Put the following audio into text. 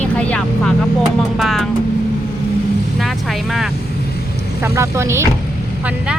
ขยับฝากระโปรงบางๆ น่าใช้มาก สำหรับตัวนี้ Honda